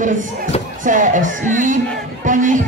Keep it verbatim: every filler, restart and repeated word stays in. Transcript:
C S I, po nich.